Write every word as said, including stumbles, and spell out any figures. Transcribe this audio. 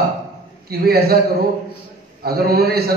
कि भाई ऐसा करो, अगर उन्होंने।